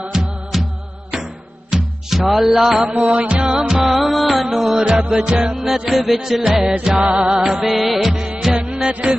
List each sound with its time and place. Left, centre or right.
0.1 s music: centre
2.8 s music: right
3.4 s music: centre
3.8 s music: centre
5.2 s music: centre
8.5 s music: centre